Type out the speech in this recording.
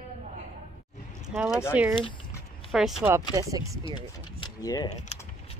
How was your first swab test experience? Yeah.